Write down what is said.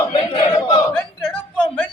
வென்றெடுப்போம்.